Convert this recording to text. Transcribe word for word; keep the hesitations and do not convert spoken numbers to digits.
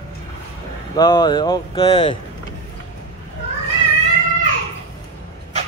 Rồi, ok.